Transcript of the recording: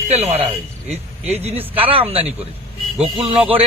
তেল মারা হয়েছে। এই জিনিস কারা আমদানি করেছে? গোকুলনগরে।